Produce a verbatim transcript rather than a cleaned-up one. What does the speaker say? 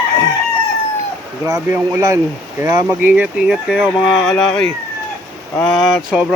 Grabe ang ulan. Kaya mag-ingat-ingat kayo mga kalaki. At sobrang